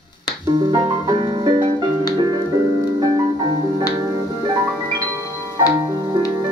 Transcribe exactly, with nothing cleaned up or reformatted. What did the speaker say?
(no speech)